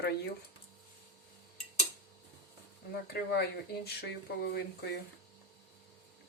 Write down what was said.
Країв. Накриваю іншою половинкою.